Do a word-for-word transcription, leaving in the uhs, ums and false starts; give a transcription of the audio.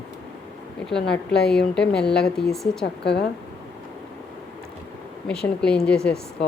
ఇట్లా నట్లు అవి ఉంటే మెల్లగా తీసి చక్కగా మిషన్ క్లీన్ చేసేసుకోవాలి.